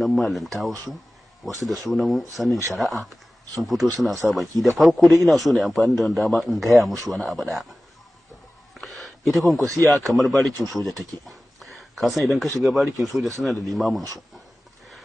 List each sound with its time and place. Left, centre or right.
0.0 s speech: centre
1.5 s speech: right
1.9 s a man's voice: centre
8.8 s a sound: centre
10.0 s a man's voice: centre